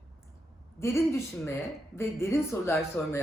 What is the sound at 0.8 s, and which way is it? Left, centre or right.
Speech, centre.